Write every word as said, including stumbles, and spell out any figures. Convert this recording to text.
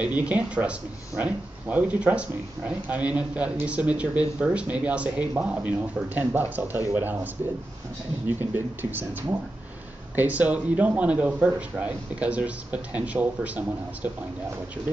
Maybe you can't trust me, right? Why would you trust me, right? I mean, if uh, you submit your bid first, maybe I'll say, hey, Bob, you know, for ten bucks, I'll tell you what Alice bid. Okay? And you can bid two cents more. Okay, so you don't wanna go first, right? Because there's potential for someone else to find out what you're bidding.